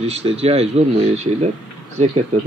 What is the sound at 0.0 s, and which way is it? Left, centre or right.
Speech, centre.